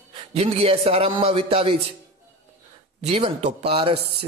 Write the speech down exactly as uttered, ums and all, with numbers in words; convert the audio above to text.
જિંદગી એસ આરામમાં વિતાવી છે. જીવન તો પારસ છે.